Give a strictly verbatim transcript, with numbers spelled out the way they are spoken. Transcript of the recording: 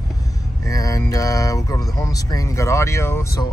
And uh, we'll go to the home screen, you got audio. So